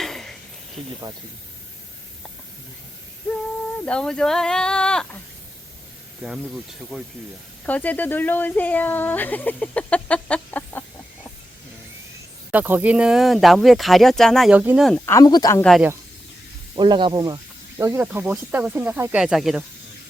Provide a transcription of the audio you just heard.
저기 봐, 저기. 너무 좋아요. 대한민국 최고의 view야. 거제도 놀러 오세요. 아까 거기는 나무에 가렸잖아. 여기는 아무것도 안 가려. 올라가 보면 여기가 더 멋있다고 생각할 거야, 자기도.